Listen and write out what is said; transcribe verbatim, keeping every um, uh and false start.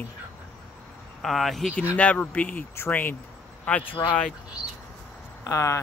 Uh, he can never be trained. I tried. Uh,